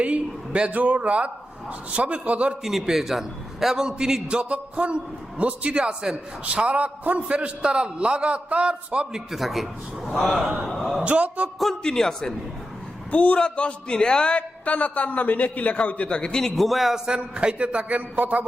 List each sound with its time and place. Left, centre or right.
0.0 s a man's voice: right
2.8 s a man's voice: centre; by 9.0 s right
9.1 s a man's voice: centre
11.0 s a man's voice: right
11.8 s a man's voice: centre
13.1 s a man's voice: left; by 17.0 s centre
17.1 s a man's voice: right